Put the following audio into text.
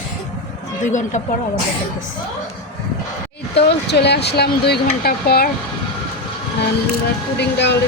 2 ঘন্টা পর আবার দেখাইতেছি। এই তো চলে আসলাম 2 ঘন্টা পর। পুডিংটা অলরেডি।